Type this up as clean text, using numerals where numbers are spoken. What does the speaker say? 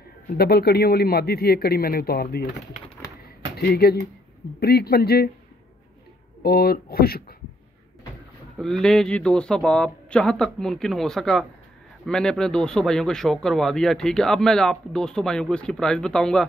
Double कड़ियों वाली मादी थी, एक कड़ी मैंने उतार दी है इसकी, ठीक है जी। बारीक पंजे और खुश्क। ले जी दोस्त साहब, आप जहाँ तक मुमकिन हो सका मैंने अपने दोस्तों भाइयों को शौक़ करवा दिया, ठीक है। अब मैं आप दोस्तों भाइयों को इसकी प्राइस बताऊंगा।